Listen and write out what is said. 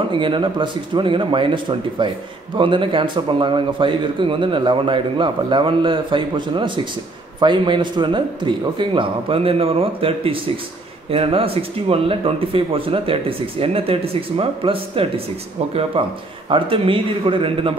இங்கே என்னென்னா ப்ளஸ் 61, இங்கே என்ன மைனஸ் 25. இப்போ வந்து என்ன கேன்சல் பண்ணலாங்களா? இங்கே 5 இருக்குது, இங்கே வந்து என்ன 11 ஆகிடுங்களா? அப்போ 11இல் 5 போச்சுன்னா 6, 5 மைனஸ் 2 என்ன 3. ஓகேங்களா? அப்போ வந்து என்ன வரும்? 36. என்னென்னா 61இல் 25 போச்சுன்னா 36. என்ன 36மா? ப்ளஸ் 36. ஓகேவாப்பா? அடுத்து மீதி இருக்கக்கூடிய ரெண்டு நம்பர்.